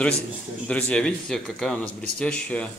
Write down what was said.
Друзья, видите, какая у нас блестящая.